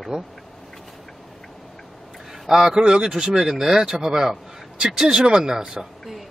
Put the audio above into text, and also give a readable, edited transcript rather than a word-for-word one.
아, 그리고 여기 조심해야겠네. 자, 봐봐요. 직진 신호만 나왔어. 네.